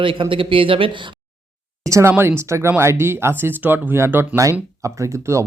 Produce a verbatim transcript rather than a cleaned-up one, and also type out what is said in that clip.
এখান থেকে পেয়ে যাবেন। এছাড়া আমার Instagram ID Ashis dot Bhuiyan dot nine, আপনারা কিন্তু।